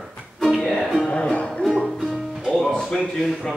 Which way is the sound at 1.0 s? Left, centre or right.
Left.